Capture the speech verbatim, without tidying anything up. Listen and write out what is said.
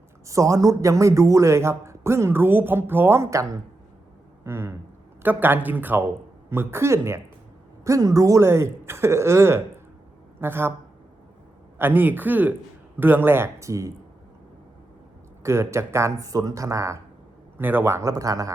สอนุชยังไม่รู้เลยครับ เพิ่งรู้พร้อมๆกัน อืมกับการกินข้าวมื้อคืนเนี่ย เพิ่งรู้เลย เออ นะครับ อันนี้คือเรื่องแรกที่ เกิดจากการสนทนา ในระหว่างรับประทานอาหาร